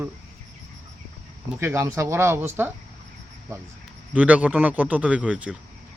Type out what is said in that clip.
মুখে গামছা পরা অবস্থা ভাগছে। দুইটা ঘটনা কত তারিখ হয়েছিল?